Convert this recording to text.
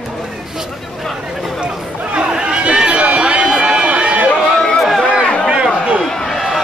Между.